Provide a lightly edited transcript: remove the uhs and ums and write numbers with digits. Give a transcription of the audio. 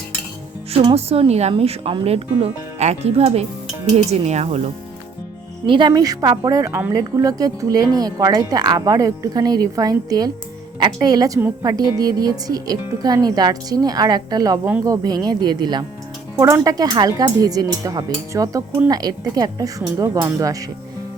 সমস্ত নিরামিষ অমলেটগুলো একইভাবে ভেজে নেওয়া হলো। নিরামিষ পাঁপড়ের অমলেটগুলোকে তুলে নিয়ে কড়াইতে আবারও একটুখানি রিফাইন তেল, একটা এলাচ মুখ ফাটিয়ে দিয়ে দিয়েছি, একটুখানি দারচিনি আর একটা লবঙ্গ ভেঙে দিয়ে দিলাম। ফোড়নটাকে হালকা ভেজে নিতে হবে যতক্ষণ না এর থেকে একটা সুন্দর গন্ধ আসে।